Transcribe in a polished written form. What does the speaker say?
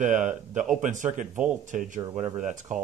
The open circuit voltage, or whatever that's called.